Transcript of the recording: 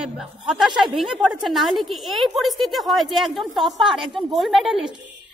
হতাশায় ভেঙে পড়েছেন। না হলে কি এই পরিস্থিতি হয় যে একজন টপার, একজন গোল্ড মেডালিস্ট।